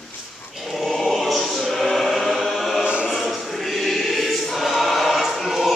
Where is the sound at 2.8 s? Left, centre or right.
Right.